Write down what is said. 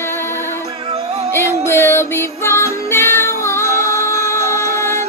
And we'll be from now on.